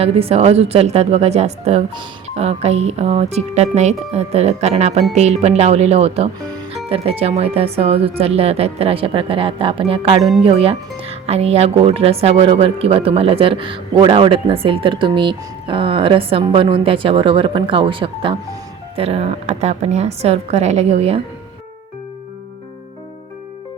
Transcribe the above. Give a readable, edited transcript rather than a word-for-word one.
अगदी सहज उचलतात बघा, जास्त काही चिकटत नाहीत. तर कारण आपण तेल पण लावलेलं होतं, तर त्याच्यामुळे त्या सहज उचलल्या जात आहेत. तर अशा प्रकारे आता आपण या काढून घेऊया आणि या गोड रसाबरोबर किंवा तुम्हाला जर गोड आवडत नसेल तर तुम्ही रसम बनवून त्याच्याबरोबर पण खाऊ शकता. तर आता आपण ह्या सर्व करायला घेऊया.